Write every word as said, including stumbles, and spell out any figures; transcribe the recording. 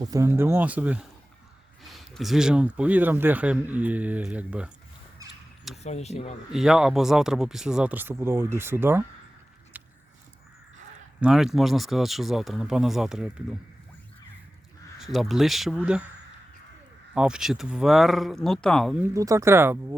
Потрендимо собі. І свіжим повітрям дихаємо, і якби. І сонячний ранок. І я або завтра, або післязавтра стопудово йду сюди. Навіть можна сказати, що завтра. Напевно, завтра я піду. Сюди ближче буде. А в четвер. Ну так, ну так треба.